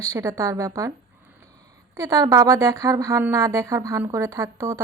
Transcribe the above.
সেটা তার ব্যাপার। তো তার বাবা দেখার ভান না দেখার ভান করে থাকতো।